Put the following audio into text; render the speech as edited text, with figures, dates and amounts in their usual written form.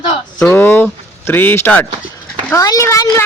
2, 3, start. Only one.